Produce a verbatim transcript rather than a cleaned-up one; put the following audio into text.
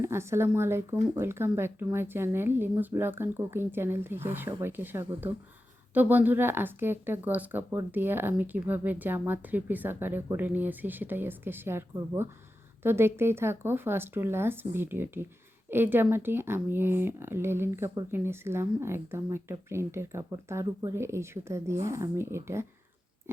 আসসালামু আলাইকুম, welcome back to my channel Limu's blog and cooking channel থেকে সবাইকে স্বাগত। তো বন্ধুরা, আজকে একটা গজ কাপড় দিয়ে আমি কিভাবে জামা থ্রি পিস আকারে করে নিয়েছি সেটাই আজকে শেয়ার করব। তো দেখতেই থাকো first to last ভিডিওটি। এই জামাটি আমি লেলিন কাপড় কিনেছিলাম, একদম একটা প্রিন্টের কাপড়, তার উপরে এই সুতা দিয়ে আমি এটা।